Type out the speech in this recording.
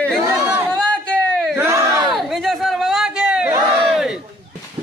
ବିଞ୍ଜେଶ୍ୱର ବାବା କେ ଜୟ। ବିଞ୍ଜେଶ୍ୱର ବାବା କେ।